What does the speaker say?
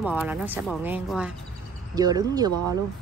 Bò là nó sẽ bò ngang qua, vừa đứng vừa bò luôn.